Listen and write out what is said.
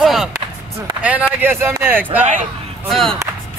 And I guess I'm next. Right?